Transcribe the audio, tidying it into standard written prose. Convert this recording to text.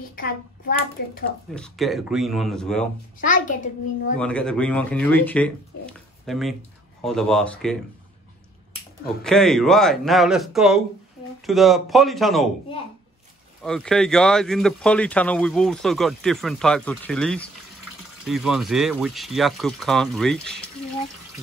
You can grab the top. Let's get a green one as well. Shall I get the green one? You want to get the green one? Can you reach it? Yeah. Let me hold the basket. Okay, right, now let's go to the polytunnel. Yeah. Okay guys, in the polytunnel we've also got different types of chilies. These ones here, which Yakub can't reach. Yeah.